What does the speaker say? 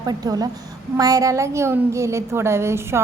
पण ठेवलं. मायराला घेऊन गेले थोडा वेळ.